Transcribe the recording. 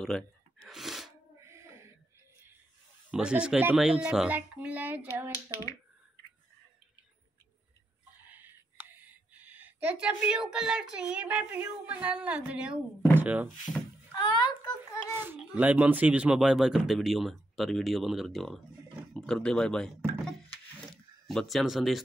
रहा है। बस इसका इतना यूज था। ब्लैक मिला जावे तो। चाचा, ब्लू कलर चाहिए, मैं ब्लू बनाने लग रहा हूँ। अच्छा। लाइव मानसी, इसमें बाय बाय कर दे वीडियो में, तारी वीडियो बंद कर दूंगा मैं। कर दे बाय बाय। बच्चा ने संदेश।